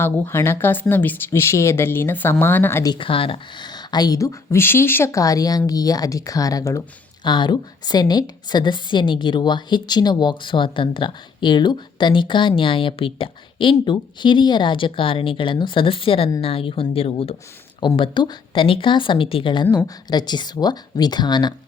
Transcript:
ಹಾಗೂ ಹಣಕಾಸಿನ ವಿಷಯದಲ್ಲಿನ ಸಮಾನ ಅಧಿಕಾರ. 5, ವಿಶೇಷ ಕಾರ್ಯಾಂಗೀಯ ಅಧಿಕಾರಗಳು. 6, ಸೆನೆಟ್ ಸದಸ್ಯನಿಗಿರುವ ಹೆಚ್ಚಿನ ವಾಕ್ ಸ್ವಾತಂತ್ರ್ಯ. 7, ತನಿಖಾ ನ್ಯಾಯಪೀಠ. 8, ಹಿರಿಯ ರಾಜಕಾರಣಿಗಳನ್ನು ಸದಸ್ಯರನ್ನಾಗಿ ಹೊಂದಿರುವುದು. 9, ತನಿಖಾ ಸಮಿತಿಗಳನ್ನು ರಚಿಸುವ ವಿಧಾನ.